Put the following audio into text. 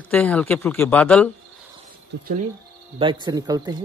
हैं हल्के फुल्के बादल। तो चलिए बाइक से निकलते हैं।